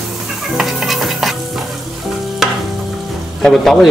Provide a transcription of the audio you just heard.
ហើយបន្ទាប់។